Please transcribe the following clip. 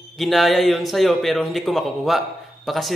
Ginaya yon sa'yo pero hindi ko makukuha. Baka.